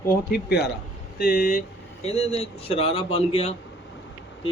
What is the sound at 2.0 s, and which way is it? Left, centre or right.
Speech, left.